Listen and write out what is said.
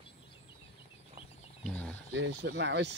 Nah. Wis nek wis.